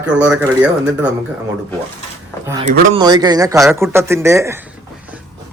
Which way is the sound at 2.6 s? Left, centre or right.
Right.